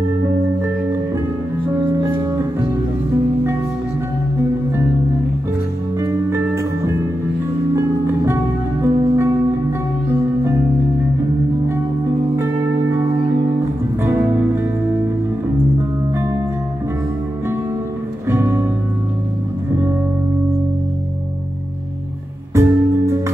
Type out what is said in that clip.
(no speech)